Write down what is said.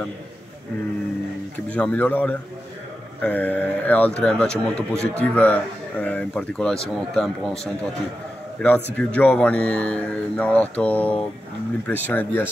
Che bisogna migliorare e altre invece molto positive, in particolare il secondo tempo quando sono entrati i ragazzi più giovani mi hanno dato l'impressione di